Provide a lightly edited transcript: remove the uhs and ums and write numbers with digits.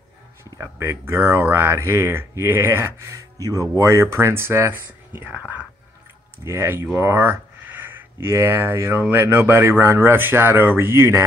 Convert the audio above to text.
She a big girl right here. Yeah, you a warrior princess? Yeah. Yeah, you are. Yeah, you don't let nobody run roughshod over you now.